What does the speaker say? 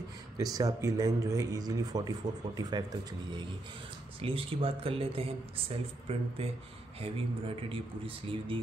तो इससे आपकी लेंथ जो है ईजिली 44-45 तक चली जाएगी। स्लीव्स की बात कर लेते हैं। सेल्फ प्रिंट पे हैवी एम्ब्रॉयडर्ड ये पूरी स्लीव दी।